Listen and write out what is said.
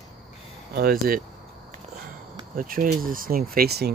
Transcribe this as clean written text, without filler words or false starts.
Oh, is it? Which way is this thing facing?